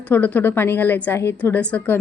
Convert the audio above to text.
थोडं थोडं पाणी घालायचं आहे, थोडंसं कमी.